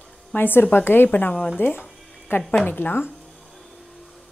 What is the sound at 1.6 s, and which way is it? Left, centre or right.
Speech, left.